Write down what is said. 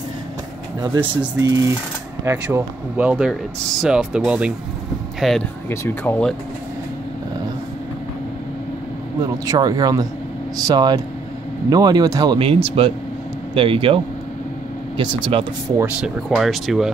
Now this is the actual welder itself, the welding head, I guess you would call it. Little chart here on the side. No idea what the hell it means, but there you go. Guess it's about the force it requires to